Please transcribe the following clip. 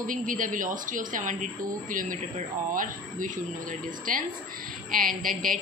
Moving with a velocity of 72 km per hour, we should know the distance, and the